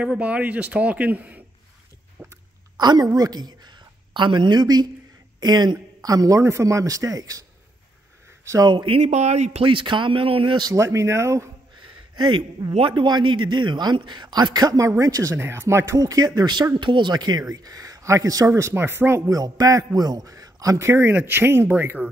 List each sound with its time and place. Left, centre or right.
0.0 s speech: centre
2.2 s a sound: centre
2.8 s a woman's voice: right
5.9 s a man's voice: right
8.6 s a man's voice: right
10.7 s speech: right
11.8 s a man's voice: right
16.0 s a man's voice: right
16.3 s a man's voice: right
16.8 s a man's voice: right
18.5 s a man's voice: right
20.8 s speech: right